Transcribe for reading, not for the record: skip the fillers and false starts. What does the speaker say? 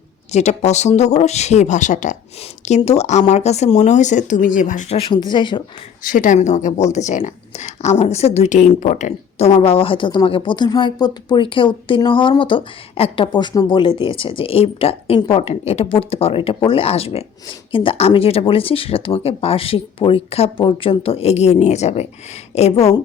যেটা পছন্দ করো সেই ভাষাটা। কিন্তু আমার কাছে মনে হয়েছে তুমি যে ভাষাটা শুনতে চাইছো সেটা আমি তোমাকে বলতে চাই না। আমার কাছে দুইটাই ইম্পর্ট্যান্ট। তোমার বাবা হয়তো তোমাকে প্রথম সময় পরীক্ষায় উত্তীর্ণ হওয়ার মতো একটা প্রশ্ন বলে দিয়েছে যে এইটা ইম্পর্ট্যান্ট, এটা পড়তে পারো, এটা পড়লে আসবে। কিন্তু আমি যেটা বলেছি সেটা তোমাকে বার্ষিক পরীক্ষা পর্যন্ত এগিয়ে নিয়ে যাবে এবং।